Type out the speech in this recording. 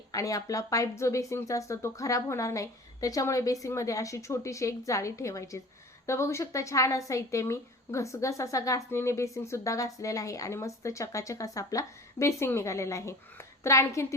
आणि आपला पाईप जो बेसिंगचा असतो तो खराब होणार नाही, त्याच्यामुळे बेसिंगमध्ये अशी छोटीशी एक जाळी ठेवायचीच. तर बघू शकता छान असा इथे मी घसघस असा घासणीने बेसिंगसुद्धा घासलेला आहे आणि मस्त चकाचक असा आपला बेसिंग निघालेला आहे. तर आणखीन.